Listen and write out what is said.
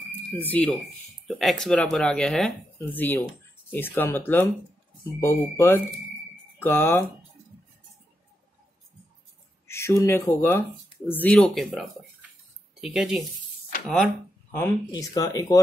0। तो x बराबर आ गया है 0। इसका मतलब बहुपद का शून्यक होगा 0 के बराबर। ठीक है जी। और हम इसका एक और